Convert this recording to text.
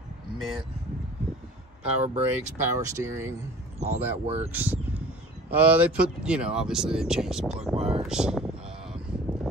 Mint. Power brakes, power steering, all that works. They put, you know, obviously they've changed the plug wires.